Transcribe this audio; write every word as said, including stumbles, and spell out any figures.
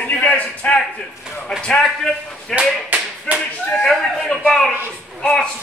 And you guys attacked it. Attacked it, okay? You finished it. Everything about it was awesome.